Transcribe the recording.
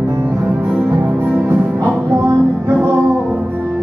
À moins que.